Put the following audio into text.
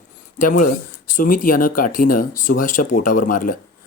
त्यामुळं सुमित यानं काठीनं सुभाषच्या पोटावर मारलं.